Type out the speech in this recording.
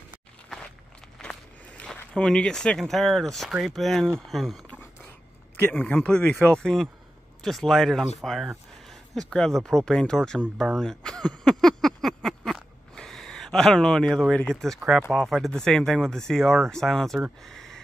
And when you get sick and tired of scraping and getting completely filthy, just light it on fire. Just grab the propane torch and burn it. I don't know any other way to get this crap off. I did the same thing with the CR silencer.